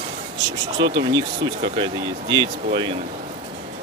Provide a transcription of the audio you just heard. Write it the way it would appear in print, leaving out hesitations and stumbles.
Что-то в них суть какая-то есть. 9,5.